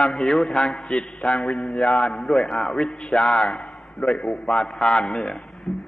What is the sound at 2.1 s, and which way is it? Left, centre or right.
Speech, centre.